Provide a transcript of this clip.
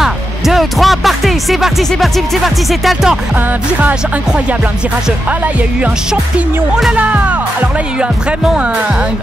1, 2, 3, partez, c'est parti, c'est parti, c'est parti, c'est le temps. Un virage incroyable, un virage. Ah là, il y a eu un champignon. Oh là là! Alors là, il y a eu vraiment un